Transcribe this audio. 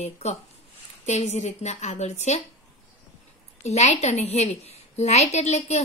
તેવી જ રીતના આગળ છે લાઇટ અને હેવી. લાઇટ એટલે કે